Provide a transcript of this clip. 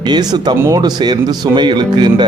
இயேசு தம்மோடு சேர்ந்து சுமை இழுக்குகின்ற